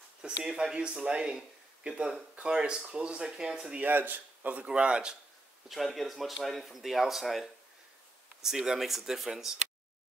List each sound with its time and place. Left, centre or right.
0.2 s speech: centre
3.8 s speech: right
4.6 s a man's voice: centre
5.9 s speech: centre